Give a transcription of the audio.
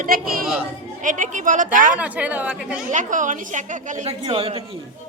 এটা কি, এটা কি বলো তো? দাঁড়াও না, ছেড়ে দাও, একা একা। লেখো, অনিশ একা একা লিখছে। এটা কি হয়? এটা কি?